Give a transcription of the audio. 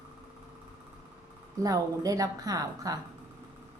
เราได้รับข่าวค่ะ